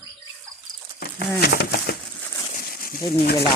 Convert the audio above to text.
ได้มีเวลา